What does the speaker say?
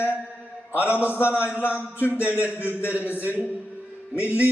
Aramızdan ayrılan tüm devlet büyüklerimizin milli